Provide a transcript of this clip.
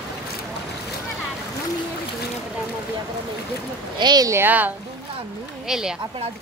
ए लिया, ए लिया।